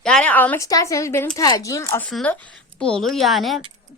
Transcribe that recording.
Yani almak isterseniz benim tercihim aslında bu olur. Yani.